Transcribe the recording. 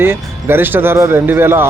గరిష్ట ధర 2000.